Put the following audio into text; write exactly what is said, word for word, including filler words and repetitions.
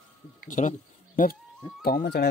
चलो मैं पाँव में चढ़ा।